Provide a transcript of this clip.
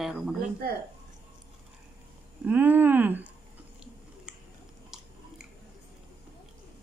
Bismillahirrahmanirrahim.